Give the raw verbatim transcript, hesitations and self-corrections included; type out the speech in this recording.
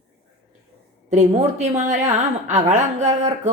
ത്രിമൂർത്തിമാരാം അകളങ്കകർക്ക്.